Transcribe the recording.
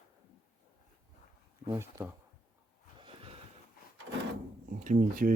Ось так.